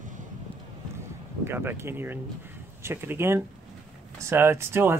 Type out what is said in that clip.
We'll go back in here and check it again. So it still has.